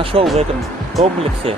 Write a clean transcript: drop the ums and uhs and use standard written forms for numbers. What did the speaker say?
Нашел в этом комплексе.